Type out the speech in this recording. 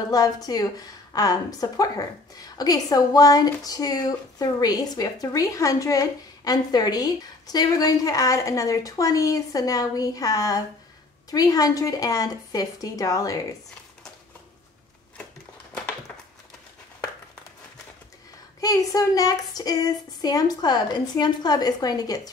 Would love to support her. Okay, so 1, 2, 3. So we have 330. Today we're going to add another 20. So now we have $350. Okay, so next is Sam's Club, and Sam's Club is going to get